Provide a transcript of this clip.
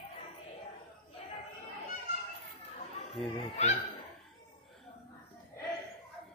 ये देखें।